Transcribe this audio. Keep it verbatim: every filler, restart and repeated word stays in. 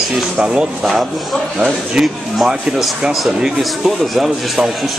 Está lotado, né, de máquinas caça-níqueis, todas elas estavam funcionando.